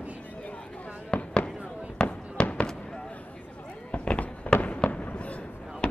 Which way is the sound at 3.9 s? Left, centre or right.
Left.